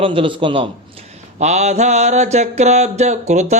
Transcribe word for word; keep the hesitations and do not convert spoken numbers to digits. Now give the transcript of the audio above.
తెలుసుకుందాం. ఆధార చక్రాబ్జ కృత.